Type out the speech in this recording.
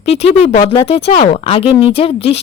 পৃথিবী বদলাতে চাও, আগে নিজের দৃষ্টি।